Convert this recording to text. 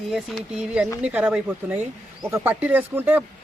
AC, TV అన్నీ ఖరాబ్ అయిపోతున్నాయి. ఒక పట్టీలు వేసుకుంటే.